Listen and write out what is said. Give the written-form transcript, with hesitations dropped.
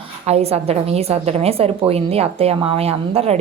అవి సర్దడం ఈ సర్దడమే సరిపోయింది. అత్తయ్య మామయ్య అందరు రెడీ.